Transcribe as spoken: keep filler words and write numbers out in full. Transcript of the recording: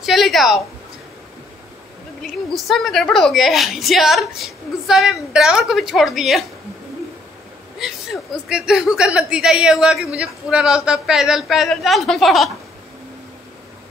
चले जाओ। लेकिन गुस्सा में गड़बड़ हो गया यार, गुस्सा में ड्राइवर को भी छोड़ दिए। उसके उसका नतीजा ये हुआ कि मुझे पूरा रास्ता पैदल पैदल जाना पड़ा।